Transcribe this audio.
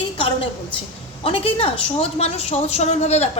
কারণে বলছি। অনেকেই না সহজ মানুষ, সহজ সরলভাবে ব্যাপার।